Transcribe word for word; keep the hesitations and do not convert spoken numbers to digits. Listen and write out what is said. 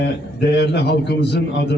Değerli halkımızın adına.